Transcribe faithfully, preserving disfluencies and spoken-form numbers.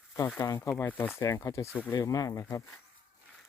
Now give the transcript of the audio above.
ก็กลางเข้าไวต่อแสงเขาจะสุกเร็วมากนะครับ